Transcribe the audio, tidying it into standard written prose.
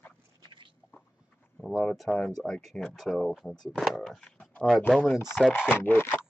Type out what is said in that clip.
A lot of times I can't tell. That's what they are. All right, Bowman Inception with